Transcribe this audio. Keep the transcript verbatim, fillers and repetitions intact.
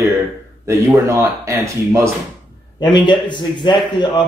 That you are not anti-Muslim. I mean, that is exactly the